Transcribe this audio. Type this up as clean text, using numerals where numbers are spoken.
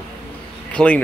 Cleaner.